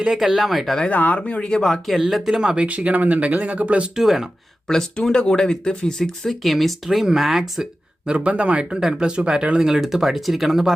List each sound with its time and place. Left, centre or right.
0.3 s speech: centre
0.9 s speech: left
1.2 s speech: centre
2.0 s speech: centre
2.6 s speech: right
3.9 s speech: centre
4.7 s speech: centre
8.0 s speech: right; by 10.8 s centre